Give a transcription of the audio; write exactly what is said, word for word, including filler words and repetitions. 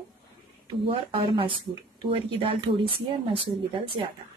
तुअर और मसूर, तुअर की दाल थोड़ी सी है और मसूर की दाल ज़्यादा।